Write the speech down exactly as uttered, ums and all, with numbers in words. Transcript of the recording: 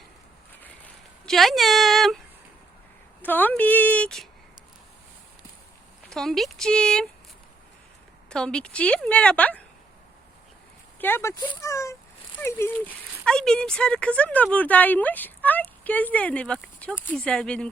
Canım. Tombik. Tombikciğim. Tombikciğim merhaba. Gel bakayım. Ay, ay benim, ay benim sarı kızım da buradaymış. Ay gözlerine bak. Çok güzel benim.